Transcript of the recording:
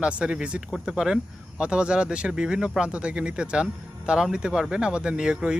Nursery visit করতে পারেন, অথবা যারা দেশের বিভিন্ন প্রান্ত থেকে নিতে চান তারাও নিতে পারবেন আমাদের নিয়োগ্রো।